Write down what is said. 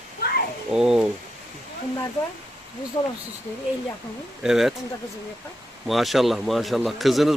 Oo. Bunlar da buzdolabı süsleri, el yapımı. Evet. Onu da kızım yapar. Maşallah maşallah. Kızınız.